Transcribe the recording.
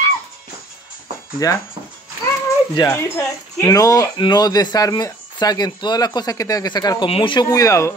¿Ya? Ya. No desarme, saquen todas las cosas que tengan que sacar con mucho cuidado.